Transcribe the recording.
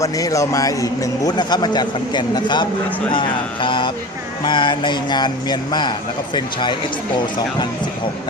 วันนี้เรามาอีกหนึ่งบูธนะครับ มาจากขอนแก่นนะครับ สวัสดีครับ ครับ มาในงานเมียนมาแล้วก็แฟรนไชส์เอ็กซ์โป2016